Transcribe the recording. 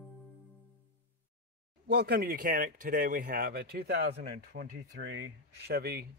Welcome to YOUCANIC. Today we have a 2023 Chevy